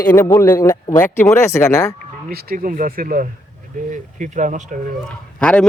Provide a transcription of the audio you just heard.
এনে বললেন একটি মরে গেছে কেন? মিষ্টি কুমড়া ছিল, পিঁপড়া নষ্ট করে। আরে।